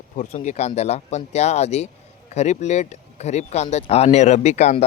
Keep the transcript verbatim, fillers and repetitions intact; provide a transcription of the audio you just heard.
फुरसुंगी कांद्याला. पण त्याआधी खरीप लेट, खरीप कांदा आणि रब्बी कांदा.